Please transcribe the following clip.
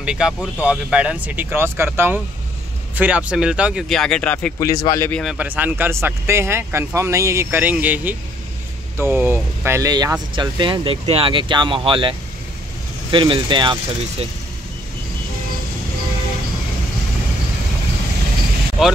अंबिकापुर। तो अभी Baidhan city cross करता हूँ, फिर आपसे मिलता हूँ, क्योंकि आगे ट्रैफिक पुलिस वाले भी हमें परेशान कर सकते हैं, कंफर्म नहीं है कि करेंगे ही। तो पहले यहाँ से चलते हैं, देखते हैं आगे क्या माहौल है, फिर मिलते हैं आप सभी से। और